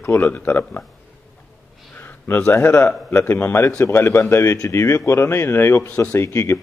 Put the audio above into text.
ټولو د طرف نه. نو ظاهره لکه امام مالک صاحب غالبا دا وی چې د یوې کورنۍ نه یو پسه صحیح کېږي.